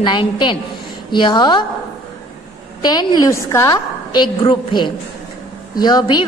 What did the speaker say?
9, 10। यह 10 लीव्स का एक ग्रुप है। यह भी।